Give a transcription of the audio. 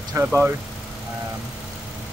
Turbo.